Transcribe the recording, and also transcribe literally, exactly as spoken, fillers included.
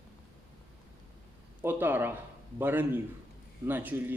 Отара баранів на чолі.